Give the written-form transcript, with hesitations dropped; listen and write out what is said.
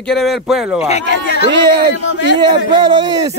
Quiere ver el pueblo, va. Y el pueblo dice.